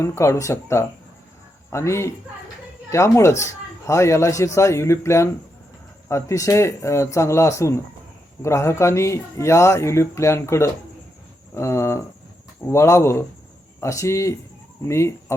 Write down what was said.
काढू शकता आणि त्यामुळंच हा LICचा युलिप प्लॅन अतिशय चांगला असून ग्राहकांनी या युलिप प्लॅनकडं वळावं अशी मी.